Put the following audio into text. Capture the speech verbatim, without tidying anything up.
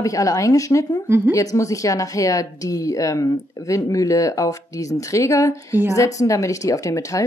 Habe ich alle eingeschnitten. Mhm. Jetzt muss ich ja nachher die ähm, Windmühle auf diesen Träger Ja. setzen, damit ich die auf den Metall